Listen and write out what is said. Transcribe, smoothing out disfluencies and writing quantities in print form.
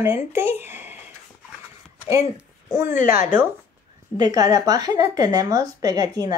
En un lado de cada página tenemos pegatinas.